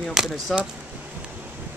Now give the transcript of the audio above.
Open this up.